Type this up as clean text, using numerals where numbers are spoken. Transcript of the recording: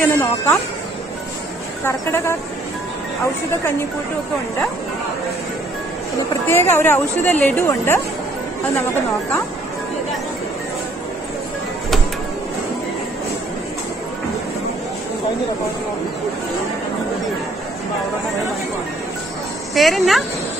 ഒന്ന് നോക്കാം. കർക്കിടക ഔഷധ കഞ്ഞിക്കൂട്ടുമൊക്കെ ഉണ്ട്. പിന്നെ പ്രത്യേക ഒരു ഔഷധ ലഡു ഉണ്ട്, അത് നമുക്ക് നോക്കാം. പേരെന്നാ?